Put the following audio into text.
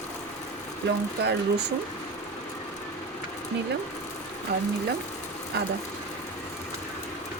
লঙ্কা আর রসুন নিলাম, আর নিলাম আদা।